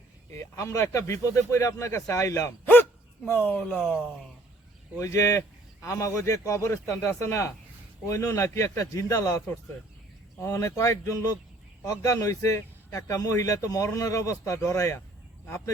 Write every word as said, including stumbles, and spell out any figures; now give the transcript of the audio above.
এ, আমরা একটা বিপদে পড়ে আপনার কাছে আইলাম। মাওলা। ওই যে আমাগো যে কবরস্থানটা আছে না, ওইনো নাকি একটা জিন্দা লাশ উঠছে। অনেক কয়েকজন লোক অজ্ঞান হইছে, একটা মহিলা তো মরণের অবস্থা ডরাইয়া। আপনি।